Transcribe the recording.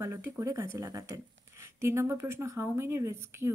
ওকালতি করে কাজে লাগাতেন। 3 নম্বর প্রশ্ন, how many rescue